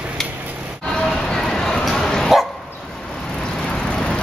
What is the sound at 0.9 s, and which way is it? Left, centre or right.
Music, centre.